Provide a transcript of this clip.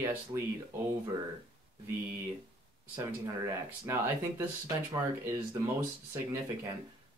lead over the 1700X. Now, I think this benchmark is the most significant.